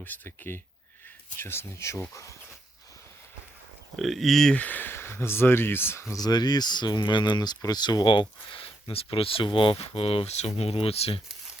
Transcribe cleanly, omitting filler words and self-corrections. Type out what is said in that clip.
Ось такий часничок. І заріз. Заріз у мене не спрацював. Не спрацював в цьому році.